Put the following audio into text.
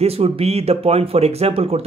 This would be the point. For example.